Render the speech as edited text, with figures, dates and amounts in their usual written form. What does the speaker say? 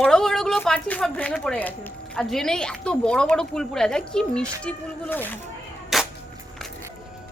বড় বড়গুলো পাচ্ছি, সব ড্রেনে পড়ে গেছে। আর ড্রেনে এত বড় বড় কুল পড়ে আছে, আর কি মিষ্টি কুলগুলো।